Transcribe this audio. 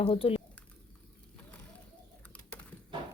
होतो.